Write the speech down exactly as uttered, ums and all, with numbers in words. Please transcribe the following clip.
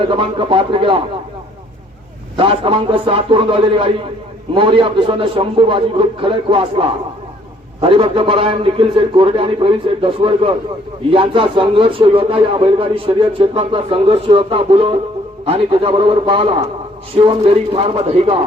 क्रमांक पात्र केला. तास क्रमांक सात वरून धावलेली गाडी मोर्या प्रसन्न शंभूबाजी ग्रुप खडकवासला, हरिभक्त परायण निखिल सेठ कोरडे आणि प्रवीण सेठ दसवरकर यांचा संघर्ष योद्धा, या बैलगाडी शर्यत क्षेत्रातला संघर्ष योद्धा बुलट आणि त्याच्याबरोबर पाहला शिवम डेअरी फार्म दहिगाव.